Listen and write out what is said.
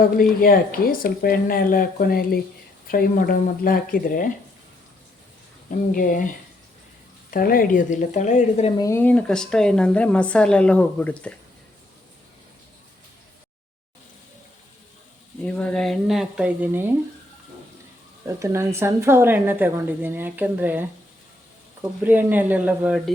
ಯಾವಾಗಲೂ ಹೀಗೆ ಹಾಕಿ ಸ್ವಲ್ಪ ಎಣ್ಣೆ ಎಲ್ಲ ಕೊನೆಯಲ್ಲಿ ಫ್ರೈ ಮಾಡೋ ಮೊದಲು ಹಾಕಿದರೆ ನಮಗೆ ತಳ ಹಿಡಿಯೋದಿಲ್ಲ. ತಳ ಹಿಡಿದ್ರೆ ಮೇನ್ ಕಷ್ಟ ಏನಂದರೆ ಮಸಾಲೆ ಎಲ್ಲ ಹೋಗಿಬಿಡುತ್ತೆ. ಇವಾಗ ಎಣ್ಣೆ ಹಾಕ್ತಾಯಿದ್ದೀನಿ. ಇವತ್ತು ನಾನು ಸನ್ಫ್ಲವರ್ ಎಣ್ಣೆ ತಗೊಂಡಿದ್ದೀನಿ, ಯಾಕೆಂದರೆ ಕೊಬ್ಬರಿ ಎಣ್ಣೆಯಲ್ಲೆಲ್ಲ.